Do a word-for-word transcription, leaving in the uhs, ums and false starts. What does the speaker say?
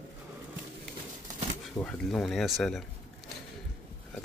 في واحد اللون يا سلام.